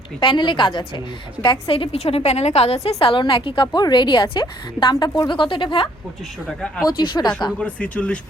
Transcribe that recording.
প্যানেলে কাজ আছে, ব্যাক সাইডে পিছনে প্যানেলে কাজ আছে, স্যালোন একই কাপড় রেডি আছে। দামটা পড়বে কত এটা ভাইয়া? 2500 টাকা। 2500 টাকা। শুরু করে 46।